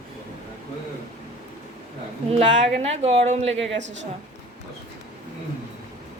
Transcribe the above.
লাগ না, গরম লেগে গেছে সব।